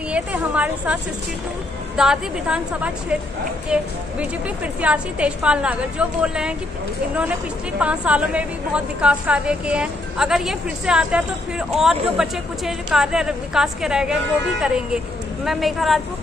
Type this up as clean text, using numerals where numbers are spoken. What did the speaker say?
ये थे हमारे साथ 62 दादरी विधानसभा क्षेत्र के बीजेपी प्रत्याशी तेजपाल नागर, जो बोल रहे हैं कि इन्होंने पिछले 5 सालों में भी बहुत विकास कार्य किए हैं। अगर ये फिर से आते हैं तो फिर और जो बचे कुछ कार्य विकास के रह गए वो भी करेंगे। मैं मेघा राजपूत।